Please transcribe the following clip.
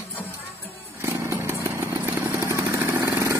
(no speech)